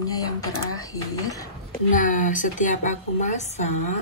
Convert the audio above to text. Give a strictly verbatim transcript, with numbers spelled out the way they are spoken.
Yang terakhir. Nah, setiap aku masak,